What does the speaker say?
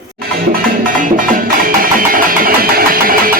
(no speech)